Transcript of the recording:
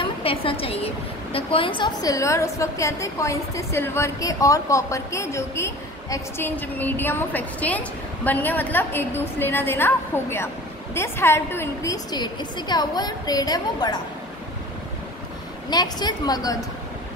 हमें पैसा चाहिए। The coins of silver, उस वक्त क्या थे, कॉइन्स थे सिल्वर के और कॉपर के, जो कि exchange, medium of exchange बन गए, मतलब एक दूसरे लेना देना हो गया। This help to increase trade, इससे क्या हुआ, जो ट्रेड है वो बढ़ा। Next is Magadha.